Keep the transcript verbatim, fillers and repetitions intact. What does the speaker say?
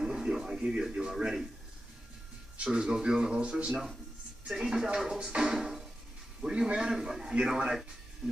What deal? I gave you a deal already. So there's no deal on the holsters? No. It's an eighty dollar holster. What are you mad about? You know what? I.